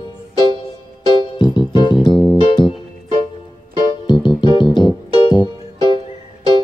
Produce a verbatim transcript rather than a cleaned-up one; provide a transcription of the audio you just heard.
(no speech)